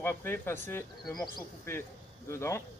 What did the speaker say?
Pour après passer le morceau coupé dedans.